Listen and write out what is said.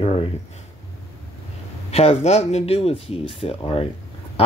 All right. Has nothing to do with you still, all right?